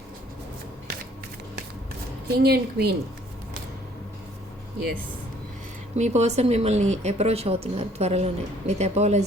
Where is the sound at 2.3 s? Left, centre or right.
Right.